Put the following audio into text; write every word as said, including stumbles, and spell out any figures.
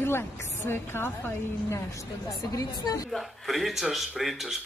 Relax, kafa i nešto da se gricne. Da. Pričaš, pričaš,